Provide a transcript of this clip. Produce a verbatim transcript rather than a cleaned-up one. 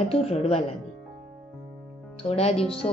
તો રડવા લાગી. થોડા દિવસો.